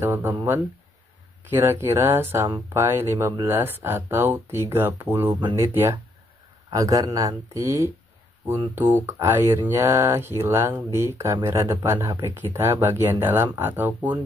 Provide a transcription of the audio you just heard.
Teman-teman, kira-kira sampai 15 atau 30 menit ya, agar nanti untuk airnya hilang di kamera depan HP kita bagian dalam ataupun.